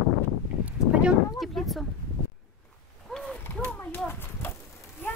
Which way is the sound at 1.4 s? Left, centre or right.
Centre.